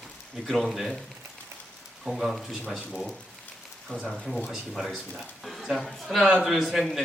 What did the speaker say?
미끄러운데 건강 조심하시고 항상 행복하시기 바라겠습니다. 자, 하나, 둘, 셋, 넷.